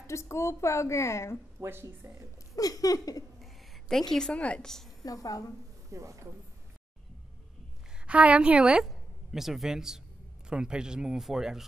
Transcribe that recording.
After school program. What she said. Thank you so much. No problem. You're welcome. Hi, I'm here with Mr. Vince from Patriots Moving Forward After